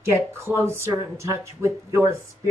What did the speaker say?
Get closer in touch with your